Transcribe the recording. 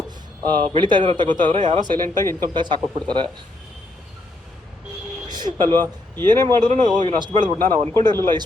ಬೆಳೀತಾ ಇದಾರೆ ಅಂತ ಗೊತ್ತಾದ್ರೆ ಯಾರೋ ಸೈಲೆಂಟಾಗಿ ಇನ್ಕಮ್ ಟ್ಯಾಕ್ಸ್ ಹಾಕೊಟ್ಬಿಡ್ತಾರೆ ಅಲ್ವಾ? ಏನೇ ಮಾಡಿದ್ರು, ಇವ್ನು ಅಷ್ಟು ಬೆಳೆದ್ಬಿಟ್ಟು ನಾವು ಅನ್ಕೊಂಡಿರ್ಲಿಲ್ಲ ಇಷ್ಟು.